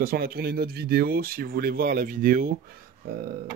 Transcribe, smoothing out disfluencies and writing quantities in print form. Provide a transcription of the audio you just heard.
Toute façon, on a tourné une autre vidéo. Si vous voulez voir la vidéo,